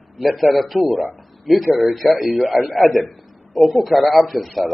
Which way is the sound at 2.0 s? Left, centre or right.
Centre.